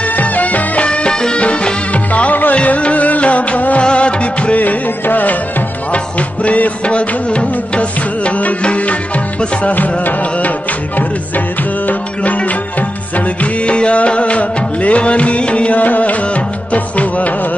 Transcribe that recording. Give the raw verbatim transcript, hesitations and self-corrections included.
تا ویل به دې پرېږده، ما خو پرېښودل ته څه دي، په صحرا چې ګرځېده کړم زړګیه لیونیه ته خو.